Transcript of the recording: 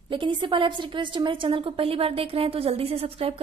लेकिन इससे पहले आपसे रिक्वेस्ट है, मेरे चैनल को पहली बार देख रहे हैं तो जल्दी से सब्सक्राइब।